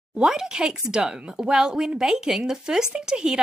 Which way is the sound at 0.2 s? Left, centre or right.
Centre.